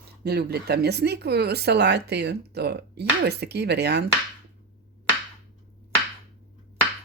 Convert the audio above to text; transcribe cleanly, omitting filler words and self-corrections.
Не люблять там м'ясник салати, то є ось такий варіант.